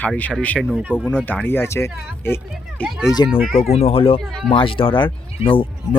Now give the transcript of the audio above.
সারি সারি সেই নৌকোগুলো দাঁড়িয়ে আছে। এই যে নৌকোগুলো হলো মাছ ধরার।